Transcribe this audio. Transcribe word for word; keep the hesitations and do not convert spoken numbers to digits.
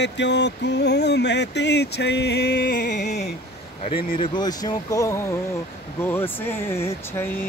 त्यों को मैती छै, अरे निर्गोशियों को गोस छै।